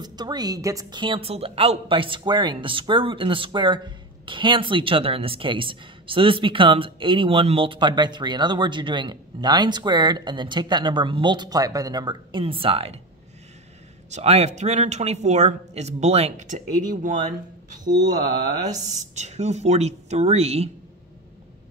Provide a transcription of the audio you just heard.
3 gets canceled out by squaring. The square root and the square cancel each other in this case. So this becomes 81 multiplied by 3. In other words, you're doing 9 squared and then take that number and multiply it by the number inside. So I have 324 is blank to 81 plus 243.